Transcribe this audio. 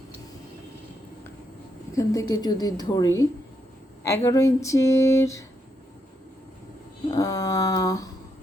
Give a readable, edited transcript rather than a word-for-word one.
এখান থেকে যদি ধরি 11 ইঞ্চির।